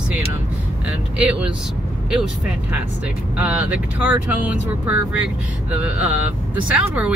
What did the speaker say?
Seeing them, and it was fantastic. The guitar tones were perfect. The sound where we